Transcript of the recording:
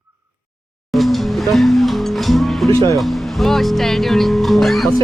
Food ഇഷ്ടമായോ? ഓ, ഇഷ്ടമായി, അടിപൊളി. ഫസ്റ്റ്.